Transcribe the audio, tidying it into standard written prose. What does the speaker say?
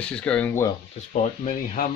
This is going well, despite many